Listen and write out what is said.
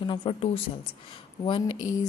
Of two cells. One is